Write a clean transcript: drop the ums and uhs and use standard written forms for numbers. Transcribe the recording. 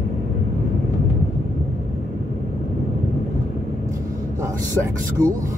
SAC School.